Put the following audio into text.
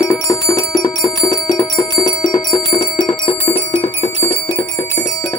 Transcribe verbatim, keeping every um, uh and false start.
(no speech)